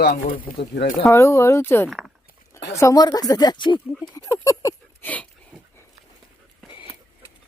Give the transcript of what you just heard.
आंघोळ पुरतं फिरायचं. हळूहळू चल, समोर कसं जाशील?